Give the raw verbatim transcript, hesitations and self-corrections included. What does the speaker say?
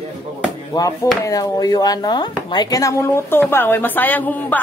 Wapo kay na uyuan, no? May kay na muluto ba? Way masayang humba.